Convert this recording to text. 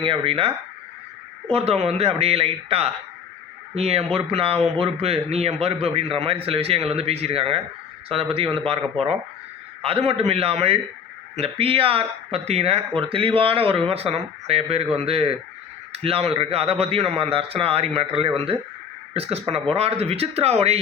அப்படின்னா ஒருத்தவங்க வந்து அப்படியே லைட்டாக நீ என் பொறுப்பு, நான் உன் பொறுப்பு, நீ என் பருப்பு அப்படின்ற மாதிரி சில விஷயங்கள் வந்து பேசியிருக்காங்க. ஸோ அதை பற்றி வந்து பார்க்க போகிறோம். அது மட்டும் இல்லாமல் இந்த பிஆர் பற்றின ஒரு தெளிவான ஒரு விமர்சனம் நிறைய பேருக்கு வந்து இல்லாமல் இருக்குது. அதை பற்றியும் நம்ம அந்த அர்ச்சனா ஆரி மேட்டர்லேயே வந்து டிஸ்கஸ் பண்ண போகிறோம். அடுத்து விசித்ராவுடைய.